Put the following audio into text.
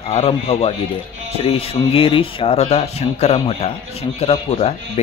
ಆರಂಭವಾಗಿದೆ. ಶ್ರೀ ಶೃಂಗೇರಿ ಶಾರದಾ ಶಂಕರ ಮಠ, ಶಂಕರಪುರ.